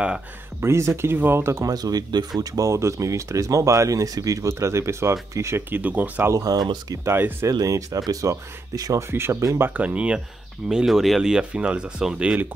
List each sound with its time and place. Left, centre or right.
0.6 s speech: right
1.1 s speech: right
1.6 s speech: right
2.5 s speech: right
5.7 s speech: right
6.3 s speech: right
7.2 s speech: right
7.4 s speech: right
8.1 s speech: right
9.1 s speech: right
9.8 s speech: right
10.7 s speech: centre